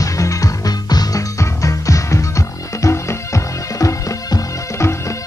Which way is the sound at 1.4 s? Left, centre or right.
Left.